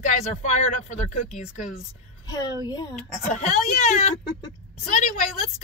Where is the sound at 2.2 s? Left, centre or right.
Centre.